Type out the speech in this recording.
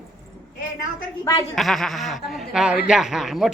ए, नाव तर घे. हा हा हा हा, घ्या. हा, मोठ.